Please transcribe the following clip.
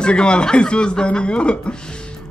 मलाई सोच्दा नि हो।